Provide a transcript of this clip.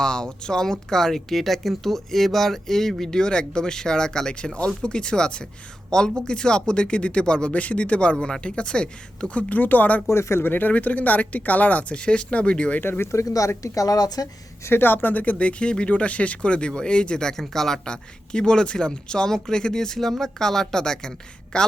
Wow, চমৎকার একটি, এটা কিন্তু এবার এই ভিডিওর একদমই সেরা কালেকশন। অল্প কিছু আছে, অল্প কিছু আপুদেরকে দিতে পারবো, বেশি দিতে পারবো না, ঠিক আছে? তো খুব দ্রুত অর্ডার করে ফেলবেন। এটার ভিতরে কিন্তু আরেকটি কালার আছে, শেষ না ভিডিও, এটার ভিতরে কিন্তু আরেকটি কালার আছে, সেটা আপনাদেরকে দেখিয়ে ভিডিওটা শেষ করে দিব। এই যে দেখেন কালারটা, কি বলেছিলাম, চমক রেখে দিয়েছিলাম না, কালারটা দেখেন।